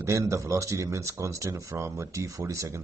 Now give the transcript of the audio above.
Then the velocity remains constant from t 40 seconds.